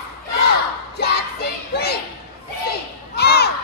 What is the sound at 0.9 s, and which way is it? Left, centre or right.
Child singing, left.